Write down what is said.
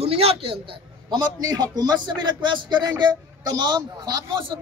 दुनिया के अंदर हम अपनी हुकूमत से भी रिक्वेस्ट करेंगे, तमाम खातों से।